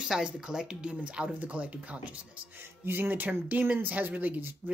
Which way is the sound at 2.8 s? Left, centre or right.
Right.